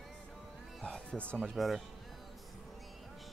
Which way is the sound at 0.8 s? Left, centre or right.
Left.